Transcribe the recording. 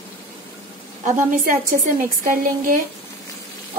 अब हम इसे अच्छे से मिक्स कर लेंगे।